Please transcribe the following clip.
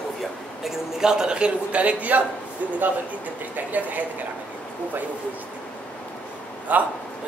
فيها، لكن النقاط الأخيرة اللي قلت عليك دي النقاط اللي انت بتحتاج لها في حياتك العملية، تكون فاهمها كويس جدا. ها؟